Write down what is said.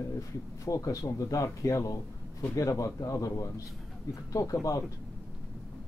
If you focus on the dark yellow, forget about the other ones. You could talk about